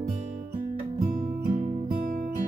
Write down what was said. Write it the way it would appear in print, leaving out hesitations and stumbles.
(no speech)